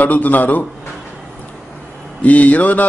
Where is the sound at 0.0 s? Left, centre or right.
Left.